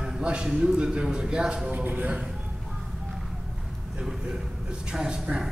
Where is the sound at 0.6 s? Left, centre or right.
Centre.